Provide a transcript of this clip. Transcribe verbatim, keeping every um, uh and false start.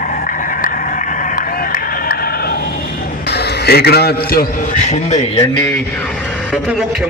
एकनाथ शिंदे यांनी उपमुख्यमंत्री.